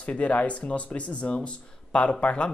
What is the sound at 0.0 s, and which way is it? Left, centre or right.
Speech, left.